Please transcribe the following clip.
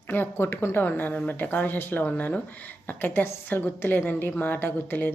కొట్టుకుంటూ ఉన్నాను అనమాట. కాన్షియస్లో ఉన్నాను. నాకైతే అస్సలు గుర్తులేదండి, మాట గుర్తులేదు.